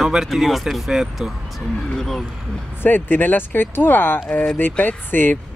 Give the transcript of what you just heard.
Siamo partiti con questo effetto, insomma. Senti, nella scrittura dei pezzi.